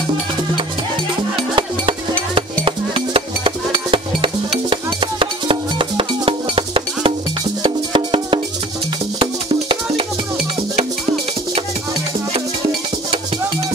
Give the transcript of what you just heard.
(no speech)